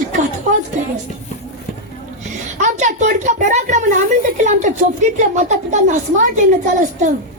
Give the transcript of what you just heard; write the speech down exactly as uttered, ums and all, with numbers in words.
काथवाच काही असतं. आमच्या तोडक्या पराक्रमाने आम्ही देखील आमच्या चोपडीतल्या माता पितांना आसमान देण्यात आलं असतं.